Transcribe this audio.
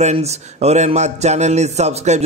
Friends, ఎవరైనా మా ఛానల్ని సబ్స్క్రైబ్.